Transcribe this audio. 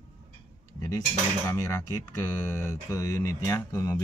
Jadi sebelum kami rakit ke unitnya, ke mobil.